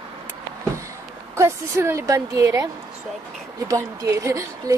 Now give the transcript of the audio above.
Queste sono le bandiere. Le bandiere, le